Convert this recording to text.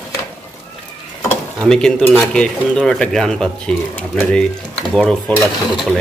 আমি কিন্তু নাকে সুন্দর একটা ঘ্রাণ পাচ্ছি আপনার এই বড় ফল আর ছোট ফলে।